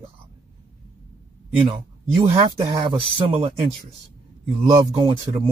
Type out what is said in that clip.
You know, you have to have a similar interest. You love going to the